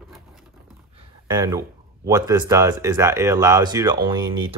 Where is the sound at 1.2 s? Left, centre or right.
Centre.